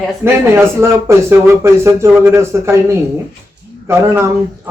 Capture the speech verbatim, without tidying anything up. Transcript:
नाही नाही असलं पैसे पैशाचं वगैरे असं काही नाही, कारण आम.